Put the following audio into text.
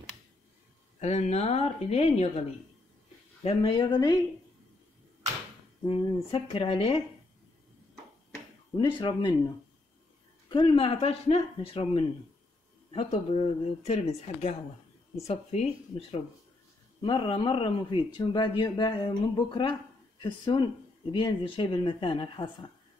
على النار إلين يغلي. لما يغلي نسكر عليه ونشرب منه. كل ما عطشنا نشرب منه، نحطه بترمس حق قهوة، نصفيه ونشربه. مرة مرة مفيد. شوف بعد من بكرة تحسون بينزل شيء بالمثانة الحصى.